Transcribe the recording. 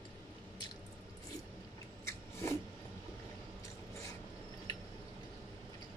(no speech)